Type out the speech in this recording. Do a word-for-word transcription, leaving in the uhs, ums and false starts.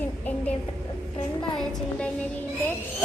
എന്റെ ഫ്രണ്ടായ ചിന്തനലിന്റെ.